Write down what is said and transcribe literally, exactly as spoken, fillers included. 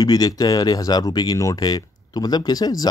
भी देखता है, अरे हज़ार रुपये की नोट है, तो मतलब कैसे।